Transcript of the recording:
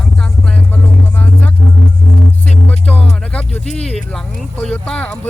นังกลางแปลงมาลงประมาณสัก 10 กว่าจอนะครับ อยู่ที่หลังโตโยต้าอำเภอ